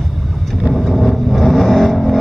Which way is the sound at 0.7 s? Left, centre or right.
Centre.